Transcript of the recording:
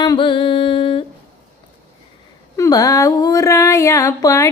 भाऊराया.